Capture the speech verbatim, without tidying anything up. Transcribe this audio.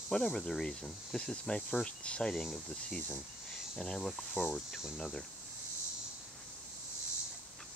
Whatever the reason, this is my first sighting of the season, and I look forward to another.